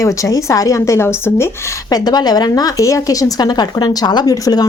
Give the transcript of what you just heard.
వచ్చాయి. శారీ అంతా ఇలా వస్తుంది. పెద్దవాళ్ళు ఎవరన్నా ఏ అకేషన్స్ కన్నా కట్టుకోవడానికి చాలా బ్యూటిఫుల్గా.